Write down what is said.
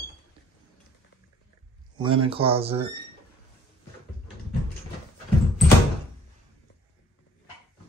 Linen closet.